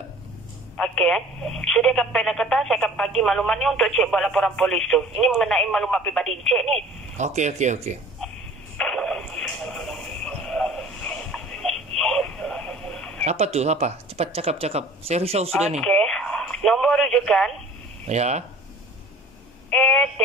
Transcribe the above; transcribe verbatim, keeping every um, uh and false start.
Okey. Sediakan pen dan kertas, saya akan bagi maklumat ni untuk cik buat laporan polis tu. Ini mengenai maklumat peribadi cik ni. Okey, okey, okey. Apa tu? Apa? Cepat cakap, cakap. Saya risau sudah ni. Okey. Nombor rujukan. Ya. A.